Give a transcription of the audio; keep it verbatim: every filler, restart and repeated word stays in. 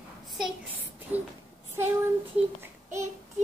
Sixteen, seventeen, eighteen.